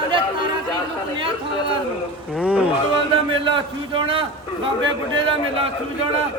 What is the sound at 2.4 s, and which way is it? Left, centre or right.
Speech, centre.